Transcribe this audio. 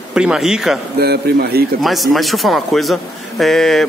Prima Rica? É, Prima Rica. Mas deixa eu falar uma coisa.